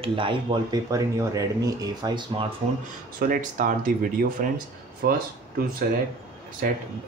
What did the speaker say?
Live wallpaper in your Redmi A5 smartphone. So let's start the video, friends. First, to set